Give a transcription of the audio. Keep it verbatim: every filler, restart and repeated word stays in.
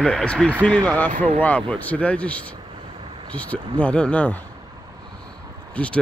It's been feeling like that for a while, but today just, just, I don't know. Just.